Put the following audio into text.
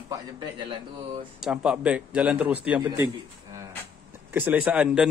Campak je beg, jalan terus. Campak beg, jalan terus, tu yang penting. Keselesaan dan